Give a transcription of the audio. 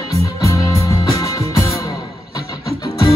(no speech)